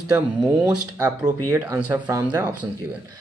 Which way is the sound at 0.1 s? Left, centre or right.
Centre.